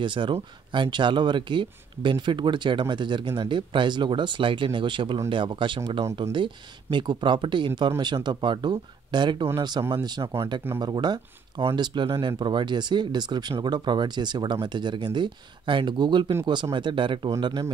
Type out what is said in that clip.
చేశారు. అండ్ చాలా వరకు బెనిఫిట్ కూడా చేయడం అయితే జరిగిందండి. ప్రైస్లో కూడా స్లైట్లీ నెగోషియబుల్ ఉండే అవకాశం కూడా ఉంటుంది. మీకు ప్రాపర్టీ ఇన్ఫర్మేషన్తో పాటు డైరెక్ట్ ఓనర్కి సంబంధించిన కాంటాక్ట్ నెంబర్ కూడా ఆన్ డిస్ప్లేలో నేను ప్రొవైడ్ చేసి డిస్క్రిప్షన్లో కూడా ప్రొవైడ్ చేసి ఇవ్వడం అయితే జరిగింది. And Google pin కోసం అయితే డైరెక్ట్ ఓనర్నే.